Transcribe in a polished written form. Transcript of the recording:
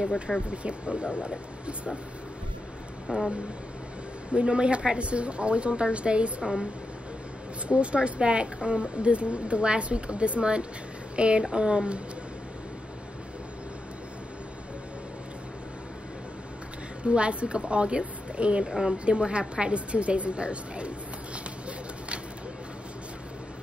Return from camp on the 11th and stuff. We normally have practices always on Thursdays. School starts back the last week of this month, and the last week of August, and then we'll have practice Tuesdays and Thursdays.